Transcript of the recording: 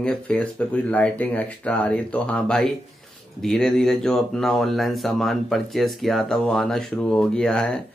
Face पे कुछ lighting extra आ रही है। तो हाँ भाई, धीरे धीरे जो अपना ऑनलाइन सामान परचेज किया था वो आना शुरू हो गया है।